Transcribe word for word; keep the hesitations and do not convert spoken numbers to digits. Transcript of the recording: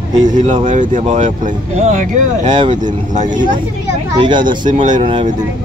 He, he loved everything about airplane. Oh, good. Everything. Like he, he got the simulator and everything.